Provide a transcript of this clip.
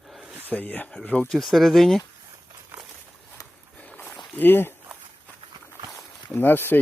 Це є жовті всередині. І у нас ще